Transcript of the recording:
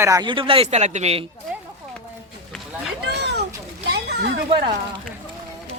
युट्यूबला दिसता तुम्ही. युट्यूबर.